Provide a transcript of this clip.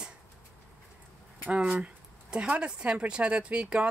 The hottest temperature that we got